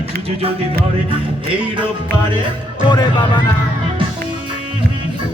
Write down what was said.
যদি ধরে এই রোববারে। ওরে বাবা না।